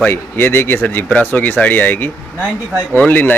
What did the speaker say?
ये देखिए सर जी, ब्रासो की साड़ी आएगी 95 ओनली।